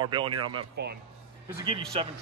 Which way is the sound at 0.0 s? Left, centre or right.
Centre.